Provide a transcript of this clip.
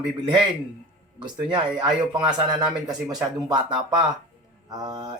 Bibilhin. Gusto niya, eh, ayaw pa nga sana namin kasi masyadong bata pa.